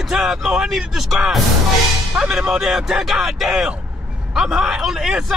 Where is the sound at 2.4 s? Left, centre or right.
Centre.